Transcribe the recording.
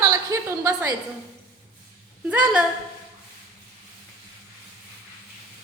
खेटून बसायचं, झालं.